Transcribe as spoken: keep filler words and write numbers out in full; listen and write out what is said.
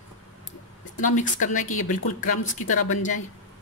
इतना मिक्स करना है कि ये बिल्कुल क्रम्स की तरह बन जाए।